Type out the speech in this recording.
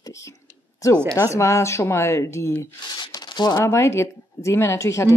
So, sehr das schön. War schon mal die Vorarbeit. Jetzt sehen wir natürlich, hat